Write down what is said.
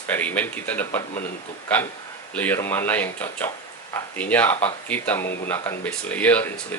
Eksperimen kita dapat menentukan layer mana yang cocok. Artinya apakah kita menggunakan base layer, insulate.